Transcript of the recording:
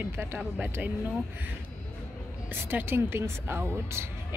That up, but I know starting things out.